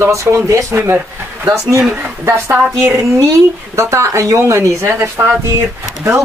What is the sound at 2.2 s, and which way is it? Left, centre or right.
Speech, right.